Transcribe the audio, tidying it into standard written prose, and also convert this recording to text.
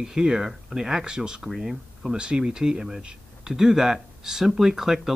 Here on the axial screen from the CBT image. To do that, simply click the